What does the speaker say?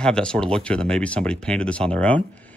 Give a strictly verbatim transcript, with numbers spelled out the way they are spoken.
Have that sort of look to it that maybe somebody painted this on their own.